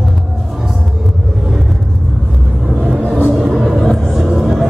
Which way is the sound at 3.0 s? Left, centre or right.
Left.